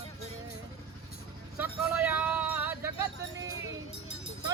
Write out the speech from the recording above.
સકળયા જગતની.